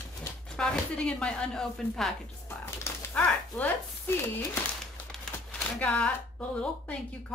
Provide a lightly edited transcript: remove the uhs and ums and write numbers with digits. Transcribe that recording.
It's probably sitting in my unopened packages pile. All right, let's see. I got a little thank you card.